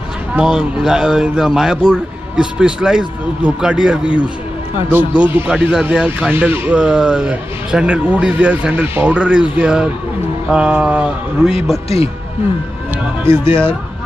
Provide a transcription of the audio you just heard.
The Mayapur specialized dhupkati are used. Those dhupkatis are there, sandalwood is there, sandal powder is there, Rui Batti is there.